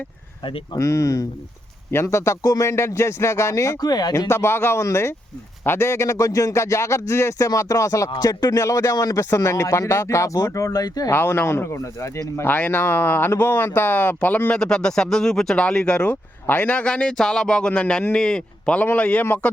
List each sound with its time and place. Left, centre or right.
0.8 s speech: left
4.3 s speech: left
11.1 s speech: left
12.4 s speech: left
14.5 s a man's voice: centre